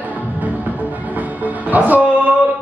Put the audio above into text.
다섯.